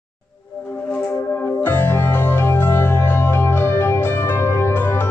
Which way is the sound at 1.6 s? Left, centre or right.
Left.